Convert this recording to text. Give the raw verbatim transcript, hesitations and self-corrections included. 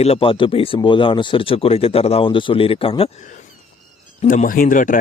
நேரில் பார்த்து பேசும்போது அனுசரித்து குறைத்து தரதா வந்து சொல்லியிருக்காங்க. இந்த மஹிந்திரா.